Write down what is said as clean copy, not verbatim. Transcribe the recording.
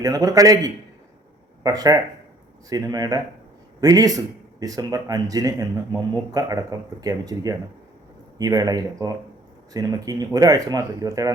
എന്നൊക്കെ ഒരു കളിയാക്കി. പക്ഷേ സിനിമയുടെ റിലീസ് ഡിസംബർ 5-ന് എന്ന് മമ്മൂക്ക അടക്കം പ്രഖ്യാപിച്ചിരിക്കുകയാണ് ഈ വേളയിൽ. അപ്പോൾ സിനിമയ്ക്ക് ഇനി ഒരാഴ്ച മാത്രം, 27-ാം.